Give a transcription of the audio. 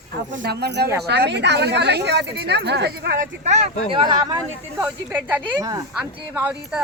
आपण धामणगावला आम्ही धामणगावला सेवा दिली ना मुसाजी महाराजची, तर तेव्हा आम्हाला नितीन भाऊची भेट झाली. आमची माऊली.